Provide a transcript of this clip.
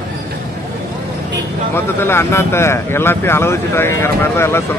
மொத்தத்தில் அண்ணாத்த எல்லாத்தையும் அளவு வச்சுட்டாங்கிற மாதிரி தான் எல்லாம் சொல்றாங்க.